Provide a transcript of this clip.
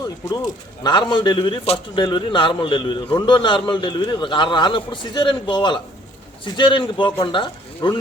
ఇప్పుడు normal delivery, first delivery normal delivery, రెండో normal delivery రానప్పుడు సిజేరియన్కి పోవాలా. సిజేరియన్కి పోకుండా 2